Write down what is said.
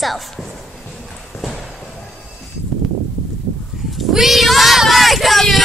Self. We love our community.